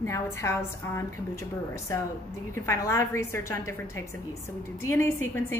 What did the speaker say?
Now it's housed on Kombucha Brewer. So you can find a lot of research on different types of yeast. So we do DNA sequencing.